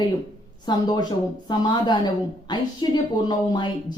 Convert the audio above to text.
സന്തോഷവും സമാധാനവും ഐശ്വര്യപൂർണവുമായി.